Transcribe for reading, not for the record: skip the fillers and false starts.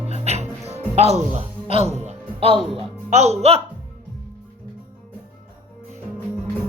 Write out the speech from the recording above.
Allah, Allah, Allah, Allah.